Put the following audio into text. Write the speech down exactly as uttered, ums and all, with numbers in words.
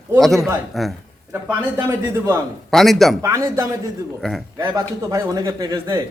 অথবা ভাই। হ্যাঁ। এটা পানির দামে দিয়ে দেবো আমি। পানির দাম। পানির দামে দিয়ে দেবো। হ্যাঁ। গায়ে বাচ্চা তো ভাই অনেকে প্যাকেজ দেয়।